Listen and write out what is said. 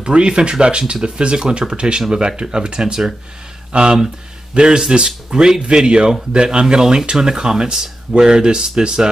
Brief introduction to the physical interpretation of a vector, of a tensor. There's this great video that I'm going to link to in the comments where this